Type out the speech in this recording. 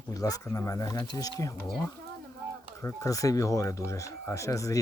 Будь ласка, на мене глянь трішки. О, красиві гори дуже. А ще з